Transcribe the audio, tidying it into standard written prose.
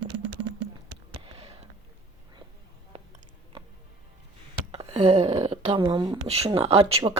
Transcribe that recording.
Tamam. Şunu aç bakalım.